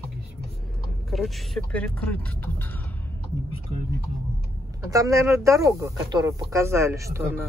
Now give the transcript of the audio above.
Короче, все перекрыто тут. Не пускают никого. А там, наверное, дорога, которую показали, что она.